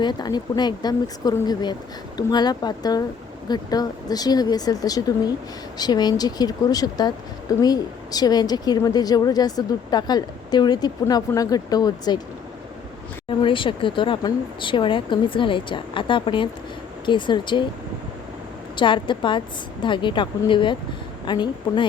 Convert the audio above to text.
आणि पुन्हा एकदा मिक्स करून घेऊयात. तुम्हाला पातळ घट्ट जशी हवी असेल तशी तुम्ही शेवयांची खीर करू शकतात. तुम्ही शेवयांच्या खीरमध्ये जेवढं जास्त दूध टाकाल तेवढे ती पुन्हा पुन्हा घट्ट होत जाईल. त्यामुळे शक्यतोवर आपण शेवळ्या कमीच घालायच्या. आता आपण यात केसरचे 4 ते 5 धागे टाकून देऊयात आणि पुन्हा.